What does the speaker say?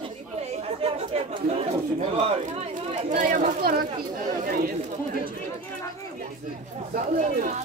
Da, eu mă acolo.